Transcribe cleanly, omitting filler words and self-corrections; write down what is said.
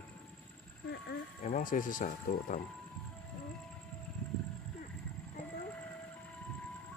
Emang sesi 1, Tam? Aduh.